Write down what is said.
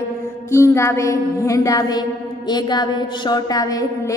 King આવે, hand આવે, egg આવે, શર્ટ આવે.